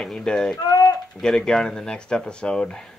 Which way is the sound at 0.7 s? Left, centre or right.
Left.